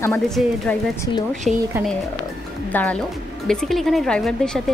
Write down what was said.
আমাদের যে ড্রাইভার ছিল সেই এখানে দাঁড়ালো। বেসিক্যালি এখানে ড্রাইভারদের সাথে।